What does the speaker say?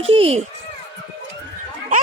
কি?